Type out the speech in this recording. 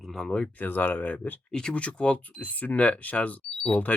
Olduğundan dolayı pile zarar verebilir. 2.5 volt üstünde şarj voltaj.